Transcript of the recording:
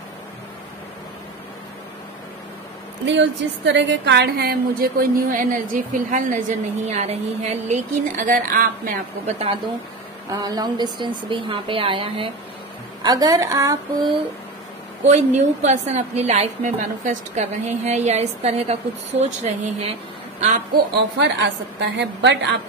लियो, जिस तरह के कार्ड हैं मुझे कोई न्यू एनर्जी फिलहाल नजर नहीं आ रही है, लेकिन अगर आप, मैं आपको बता दूं, लॉन्ग डिस्टेंस भी यहाँ पे आया है। अगर आप कोई न्यू पर्सन अपनी लाइफ में मैनिफेस्ट कर रहे हैं या इस तरह का कुछ सोच रहे हैं, आपको ऑफर आ सकता है, बट आपको।